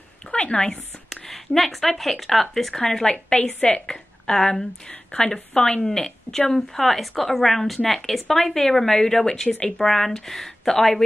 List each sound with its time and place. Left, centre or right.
0.3 s speech: left
1.1 s speech: centre
3.1 s a woman's voice: left; by 11.1 s centre